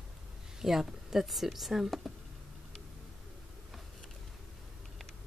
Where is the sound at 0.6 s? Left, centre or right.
Centre.